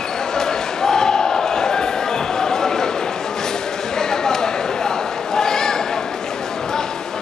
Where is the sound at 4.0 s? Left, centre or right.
Centre.